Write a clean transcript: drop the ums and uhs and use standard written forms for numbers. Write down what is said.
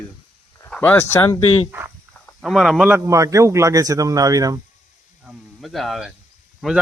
બસ શાંતિ. અમારા મલકમાં કેવું લાગે છે તમને આવીને આમ? આમ મજા આવે. મજા.